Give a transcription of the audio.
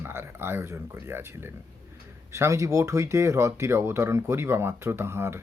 আয়োজন করিয়াছিলেন। স্বামীজি বোট হইতে হ্রদ তীরে অবতরণ করিবা মাত্র তাহার